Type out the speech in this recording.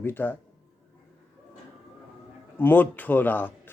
কবিতা মধ্যরাত।